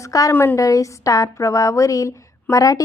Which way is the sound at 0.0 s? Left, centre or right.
Left.